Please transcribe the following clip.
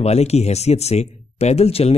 वाले की हैसियत से पैदल चलने।